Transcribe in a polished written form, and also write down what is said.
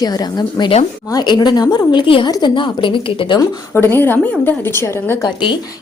ஆறாங்க. Madam, என்னோட number உங்களுக்கு யார் தந்தா அப்படின்னு கேட்டதும் உடனே ரம்யா வந்து அதிர்ச்சி ஆறாங்க. கார்த்தி.